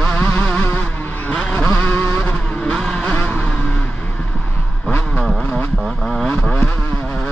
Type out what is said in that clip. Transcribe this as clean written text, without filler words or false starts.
(no speech)